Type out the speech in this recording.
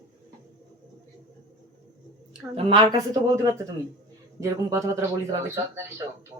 তা মার কাছে তো বলতে পারতে তুমি, যেরকম কথাবার্তা বলিস বা কিছু।